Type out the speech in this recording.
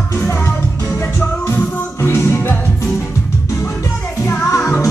Átölel, de csalódott víziben. A derekám.